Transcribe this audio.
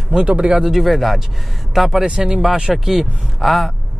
Muito obrigado de verdade. Tá aparecendo embaixo aqui a